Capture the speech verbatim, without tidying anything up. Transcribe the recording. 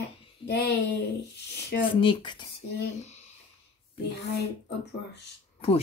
They should Sneaked. Sneak behind a bush.